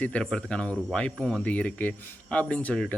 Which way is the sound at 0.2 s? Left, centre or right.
Centre.